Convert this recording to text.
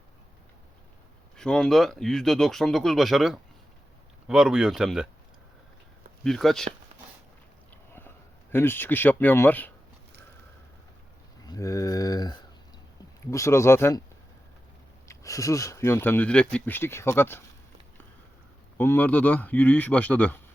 Şu anda %99 başarı var bu yöntemde. Birkaç henüz çıkış yapmayan var. Bu sıra zaten susuz yöntemle direkt dikmiştik. Fakat onlarda da yürüyüş başladı.